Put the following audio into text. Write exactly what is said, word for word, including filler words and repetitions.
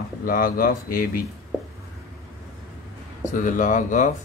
Log of AB. So இது lock of.